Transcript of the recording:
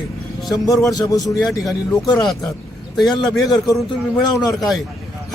100 वर्षापासून या ठिकाणी लोक राहतात, तर यांना बेघर करून तुम्ही मिळवणार काय?